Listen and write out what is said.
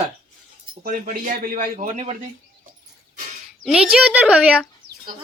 ઉપર પડી જાય પેલી બાજુ, ખબર નહીં પડતી. નીચે ઉતર ભવ્ય.